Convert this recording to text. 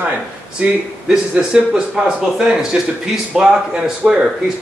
See, this is the simplest possible thing. It's just a piece block and a square. Piece